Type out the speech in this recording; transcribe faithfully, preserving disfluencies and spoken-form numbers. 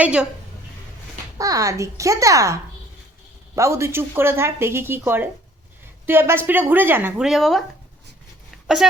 এই যে দীক্ষিতা বাবু, তুই চুপ করে থাক, দেখি কি করে। তুই একবার ফিরে ঘুরে যা না, ঘুরে যা বাবা। আচ্ছা।